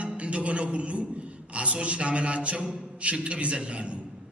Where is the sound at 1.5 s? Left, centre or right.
Right.